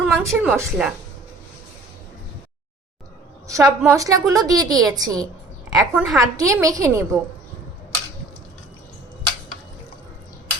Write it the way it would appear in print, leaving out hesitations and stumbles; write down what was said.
মাংসের মশলা। সব মশলাগুলো দিয়ে দিয়েছি, এখন হাত দিয়ে মেখে নেব।